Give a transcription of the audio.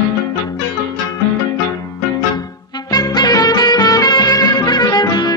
(no speech)